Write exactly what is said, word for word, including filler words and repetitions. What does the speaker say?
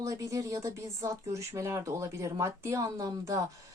Olabilir ya da bizzat görüşmeler de olabilir. Maddi anlamda.